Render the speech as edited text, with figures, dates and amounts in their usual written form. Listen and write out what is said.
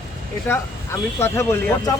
এটা আমি কথা বলি।